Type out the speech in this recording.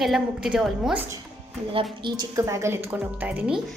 ಎಲ್ಲ ಮುಗ್ದಿದೆ ಆಲ್ಮೋಸ್ಟ್. ಎಲ್ಲ ಈ ಚಿಕ್ಕ ಬ್ಯಾಗಲ್ಲಿ ಎತ್ಕೊಂಡು ಹೋಗ್ತಾ ಇದ್ದೀನಿ.